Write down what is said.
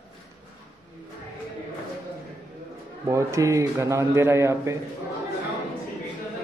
बहुत ही घना अंधेरा है यहाँ पे।